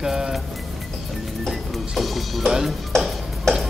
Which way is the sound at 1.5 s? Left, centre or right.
Centre.